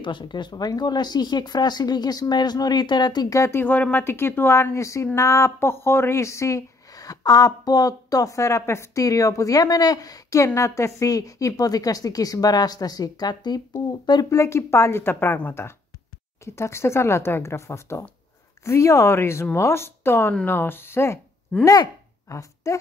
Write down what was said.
Πως ο κ. Παπανικόλας είχε εκφράσει λίγες ημέρες νωρίτερα την κατηγορηματική του άρνηση να αποχωρήσει από το θεραπευτήριο που διέμενε και να τεθεί υπό δικαστική συμπαράσταση, κάτι που περιπλέκει πάλι τα πράγματα. Κοιτάξτε καλά το έγγραφο αυτό. Διορισμός των ΟΣΕ. Ναι, αυτές